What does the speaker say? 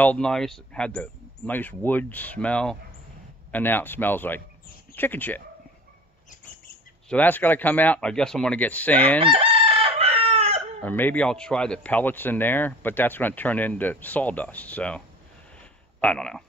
Smelled nice. It had the nice wood smell. And now it smells like chicken shit. So that's got to come out. I guess I'm going to get sand. Or maybe I'll try the pellets in there, but that's going to turn into sawdust. So I don't know.